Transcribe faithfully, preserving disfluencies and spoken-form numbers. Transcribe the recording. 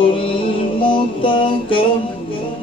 المتكبر.